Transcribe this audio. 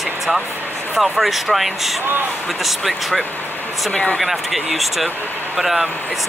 Ticked off. Felt very strange with the split trip. Something we're going to have to get used to, but it's